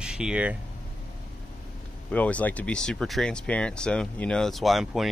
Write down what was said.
Here. We always like to be super transparent, so you know that's why I'm pointing.